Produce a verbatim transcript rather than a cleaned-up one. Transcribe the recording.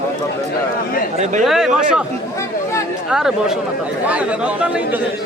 আরে বসো, আরে বসো না।